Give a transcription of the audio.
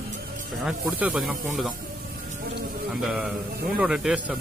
எனக்கு பிடிச்சது பார்த்தீங்கன்னா பூண்டு தான். அந்த பூண்டோட டேஸ்ட்.